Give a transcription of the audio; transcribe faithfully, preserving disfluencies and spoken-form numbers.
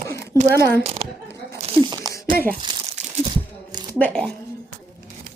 Bu emang. Neyse. Be.